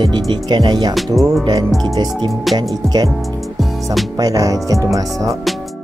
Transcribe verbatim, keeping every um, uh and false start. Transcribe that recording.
Didihkan air tu dan kita steamkan ikan sampailah ikan tu masak.